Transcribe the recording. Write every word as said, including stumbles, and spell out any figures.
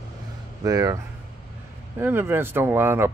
There. And the vents don't line up.